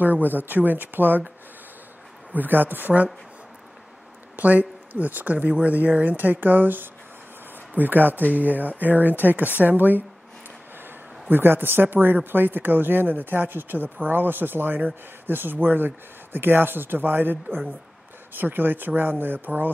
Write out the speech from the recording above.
With a 2-inch plug. We've got the front plate that's going to be where the air intake goes. We've got the air intake assembly. We've got the separator plate that goes in and attaches to the pyrolysis liner. This is where the gas is divided and circulates around the pyrolysis.